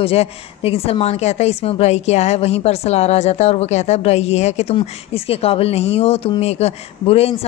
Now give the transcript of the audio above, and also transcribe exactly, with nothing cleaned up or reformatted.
हो जाए। लेकिन सलमान कहता है इसमें बुराई क्या है। वहीं पर सलार आ जाता है और वो कहता है बुराई ये है कि तुम इसके काबिल नहीं हो, तुम एक बुरे इंसान।